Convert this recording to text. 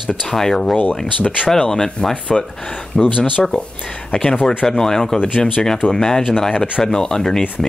The tire rolling. So the tread element, my foot, moves in a circle. I can't afford a treadmill and I don't go to the gym, so you're gonna have to imagine that I have a treadmill underneath me.